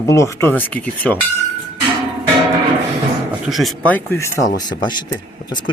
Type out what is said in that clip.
Було хто наскільки цього. А тут щось пайкою сталося, бачите? Оце.